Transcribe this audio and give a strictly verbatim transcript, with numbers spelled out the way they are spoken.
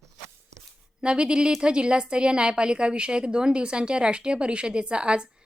नवी दिल्ली इथं जिल्हास्तरीय न्यायपालिकाविषयक दोन दिवसांच्या राष्ट्रीय परिषदेचा आज.